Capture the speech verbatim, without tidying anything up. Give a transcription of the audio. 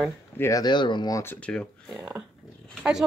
Yeah, the other one wants it too. Yeah. I told